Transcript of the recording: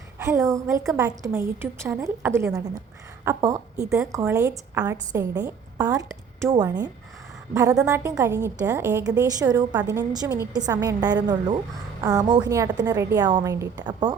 Hello, welcome back to my YouTube channel Athulya Natanam. അപ്പോൾ ഇത് college arts ഡേയുടെ part 2 ആണ്. ഭരതനാട്യം കഴിഞ്ഞിട്ട് ഏകദേശം ഒരു 15 മിനിറ്റ് സമയം ഉണ്ടായിരുന്നുള്ളൂ മോഹിനിയാട്ടത്തിന് റെഡി ആവാൻ വേണ്ടിയിട്ട്. അപ്പോൾ